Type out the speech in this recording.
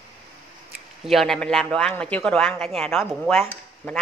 Giờ này mình làm đồ ăn mà chưa có đồ ăn cả nhà, đói bụng quá. Mình.